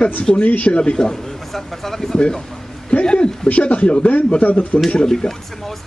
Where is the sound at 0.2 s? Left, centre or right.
Left.